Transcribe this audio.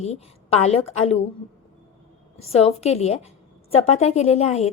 पालक आलू सर्व केली आहे. चपात्या केलेल्या आहेत.